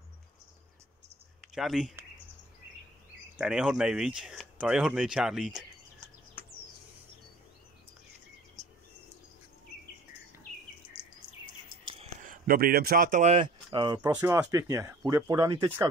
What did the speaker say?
Charlie. Ten je hodnej, viď? To je hodnej Charlík. Dobrý den, přátelé, prosím vás pěkně, bude podaný teďka.